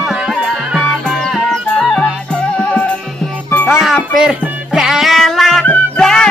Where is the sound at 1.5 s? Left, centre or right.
Centre.